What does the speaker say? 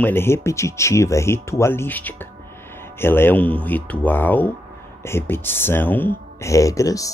Ela é repetitiva, é ritualística. Ela é um ritual, repetição, regras.